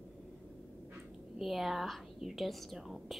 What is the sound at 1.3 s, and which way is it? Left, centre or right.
A woman's voice, centre.